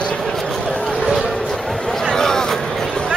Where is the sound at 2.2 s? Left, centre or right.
Centre.